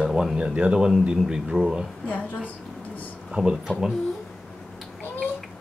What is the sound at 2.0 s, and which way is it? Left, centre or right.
Speech, left.